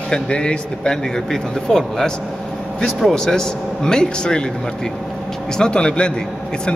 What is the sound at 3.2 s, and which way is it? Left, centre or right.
Speech, centre.